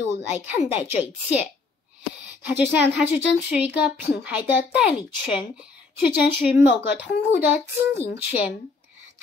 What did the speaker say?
度来看待这一切。他就像他去争取一个品牌的代理权，去争取某个通路的经营权。